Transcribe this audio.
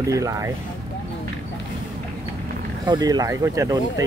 ดีหลาย เข้าดีหลายก็จะโดนตี